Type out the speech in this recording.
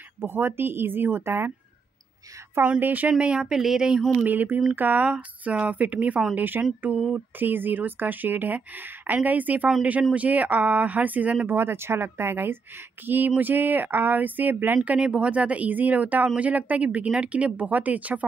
बहुत ही ईजी होता है। फाउंडेशन मैं यहाँ पे ले रही हूँ मेबेलिन का Fit Me foundation 230 इसका शेड है। एंड गाइस ये फाउंडेशन मुझे हर सीज़न में बहुत अच्छा लगता है गाइस, कि मुझे इसे ब्लेंड करने में बहुत ज़्यादा इजी होता है और मुझे लगता है कि बिगिनर के लिए बहुत ही अच्छा।